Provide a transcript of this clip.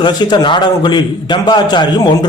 ரசித்த நாடகங்களில் டம்பாச்சாரியும் ஒன்று.